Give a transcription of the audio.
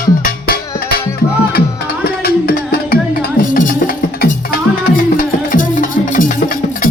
ஆனா என்ன பெண்ணா என்ன, ஆனா என்ன பெண்ணா என்ன.